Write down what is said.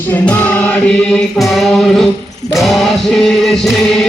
নারী করুক দশের।